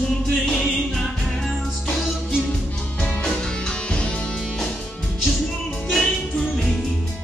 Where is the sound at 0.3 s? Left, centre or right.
Centre.